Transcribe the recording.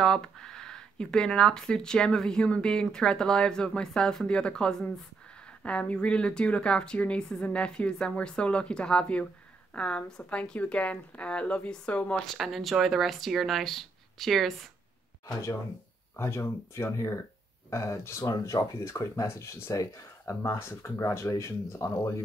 Job. You've been an absolute gem of a human being throughout the lives of myself and the other cousins. You really do look after your nieces and nephews, and we're so lucky to have you. So thank you again. Love you so much and enjoy the rest of your night. Cheers. Hi Joan. Hi Joan, Fionn here. Just wanted to drop you this quick message to say a massive congratulations on all you.